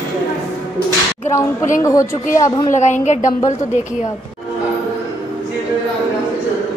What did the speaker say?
Ground pulling हो चुकी है, अब हम लगाएंगे डंबल। तो देखिए आप।